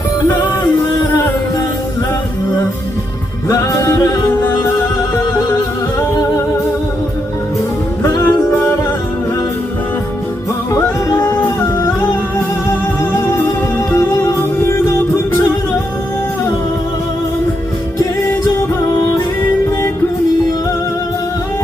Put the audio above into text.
물거품처럼 깨져버린 내 꿈이여.